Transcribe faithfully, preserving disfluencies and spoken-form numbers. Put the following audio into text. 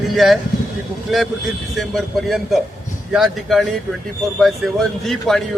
दिली आहे की कुठल्याही परिस्थितीत डिसेंबरपर्यंत या ठिकाणी twenty four by seven जी पाणी.